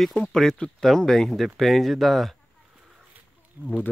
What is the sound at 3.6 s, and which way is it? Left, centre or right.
Speech, right.